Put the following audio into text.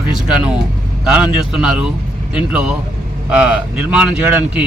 ఆఫీస్గాను దానం చేస్తున్నారు. దీంట్లో నిర్మాణం చేయడానికి.